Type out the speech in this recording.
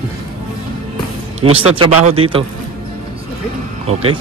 Kumusta trabaho dito? Okay.